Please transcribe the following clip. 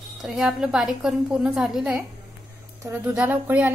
तर हे आपलं बारीक करून पूर्ण झालेलं आहे. तर दुधाला उकळी आली.